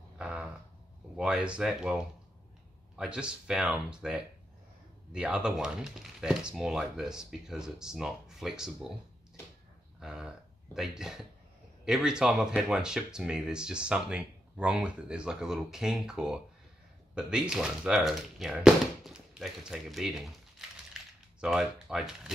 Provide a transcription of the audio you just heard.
Why is that? Well, I just found that the other one that's more like this, because it's not flexible, every time I've had one shipped to me, there's just something wrong with it. There's like a little kink or, but these ones are, you know, they could take a beating. So I